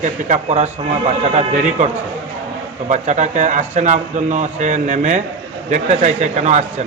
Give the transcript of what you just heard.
Pick up করার সময় বাচ্চাটা দেরি করছে, তো বাচ্চাটাকে আসছে না জন্য সে নেমে দেখতে চাইছে কেন আসছে।